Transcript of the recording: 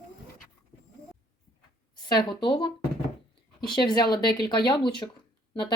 Все готово. І ще взяла декілька яблучок.